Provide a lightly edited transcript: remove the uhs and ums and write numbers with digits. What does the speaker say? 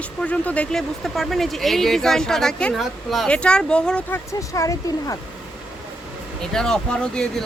পর্যন্ত দেখলে বুঝতে পারবেন। এই যে এই ডিজাইনটা দেখেন, এটার বহরও থাকছে 3.5 হাত। এটার অফারও দিয়ে দিলাম।